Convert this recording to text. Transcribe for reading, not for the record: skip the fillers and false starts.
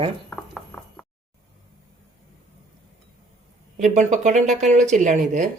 Ribbon pakoda ഉണ്ടാക്കാനുള്ള ചില്ലാണിത്.